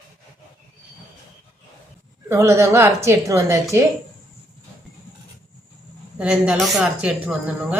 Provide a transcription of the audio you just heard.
அவ்வளோதாங்க, அரைச்சி எடுத்துகிட்டு வந்தாச்சு. நல்லா இந்த அளவுக்கு அரைச்சி எடுத்துகிட்டு வந்துடணுங்க.